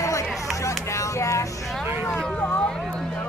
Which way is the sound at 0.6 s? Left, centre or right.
Left.